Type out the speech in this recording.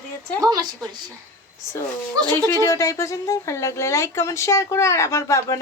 দিয়েছে। বদমাশি করিস। সো এই ভিডিওটা এই পর্যন্তই। ভালো লাগলে like, comment, share করো। আর আমার বাবা।